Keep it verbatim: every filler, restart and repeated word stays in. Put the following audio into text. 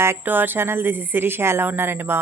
Back to our channel, this is Sirisha. ఎలా ఉన్నారండి?